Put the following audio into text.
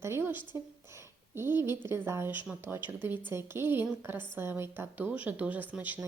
Тарілочці і відрізаю шматочок. Дивіться, який він красивий та дуже-дуже смачний.